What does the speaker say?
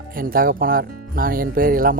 என் தகப்பனார். நான் என் பெயர் இளம்.